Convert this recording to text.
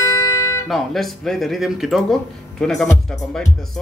Now let's play the rhythm kidogo tuone kama tuta combine the song.